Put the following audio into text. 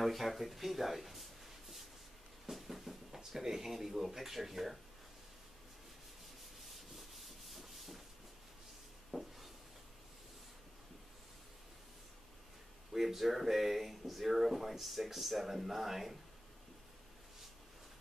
We calculate the p-value. It's going to be a handy little picture here. We observe a 0.679.